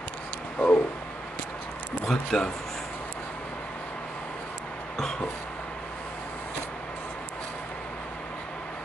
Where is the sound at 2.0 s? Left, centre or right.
Centre.